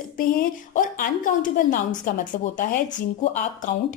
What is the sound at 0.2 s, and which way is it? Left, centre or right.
A woman's voice, left.